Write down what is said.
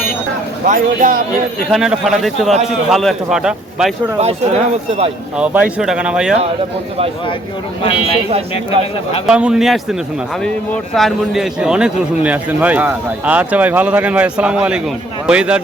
ভাই ওটা এখানে একটা ফাটা দেখতে পাচ্ছি, ভালো একটা ফাটা, 2200 টাকা বলছে না? বলছে ভাই। ও, 2200 টাকা না ভাইয়া? এটা বলছে 2200। কয় মণ নিয়ে আসছেন রসুন আজকে? আমি মোট 4 মণ নিয়ে এসেছি। অনেক রসুন নিয়ে আসছেন ভাই। হ্যাঁ ভাই। আচ্ছা ভাই, ভালো থাকেন ভাই, আসসালামু আলাইকুম। ওয়েদার।